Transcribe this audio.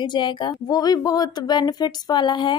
जाएगा, वो भी बहुत बेनिफिट्स वाला है।